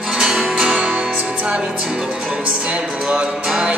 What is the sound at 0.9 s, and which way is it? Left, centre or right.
Music, right.